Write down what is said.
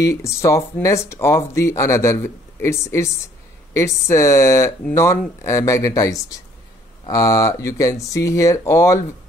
Softness of the another. It's non-magnetized. You can see here all.